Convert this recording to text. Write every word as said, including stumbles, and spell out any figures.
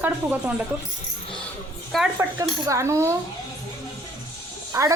काढ फुगा तोंडातून, काढ पटकन फुगा. आणू. आड.